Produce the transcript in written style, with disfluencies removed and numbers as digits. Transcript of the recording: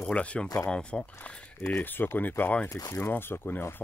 Relation parent-enfant, et soit qu'on est parent effectivement, soit qu'on est enfant.